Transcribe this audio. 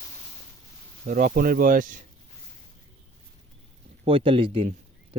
রোপণের বয়স 45 দিন। তো।